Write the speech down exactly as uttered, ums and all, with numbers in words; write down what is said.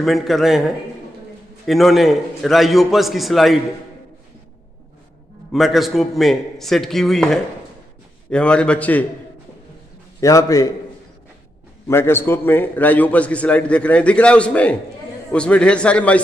Experiment कर रहे हैं। इन्होंने राइजोपस की स्लाइड माइक्रोस्कोप में सेट की हुई है। ये हमारे बच्चे यहाँ पे माइक्रोस्कोप में राइजोपस की स्लाइड देख रहे हैं। दिख रहा है उसमें उसमें ढेर सारे।